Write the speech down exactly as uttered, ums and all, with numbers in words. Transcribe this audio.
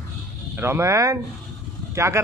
Roman क्या कर?